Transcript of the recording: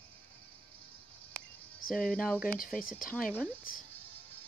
So we're now going to face a Tyrant.